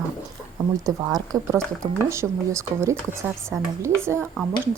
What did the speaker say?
мультиварки, просто тому, що в мою сковорідку це все не влізе, а можна.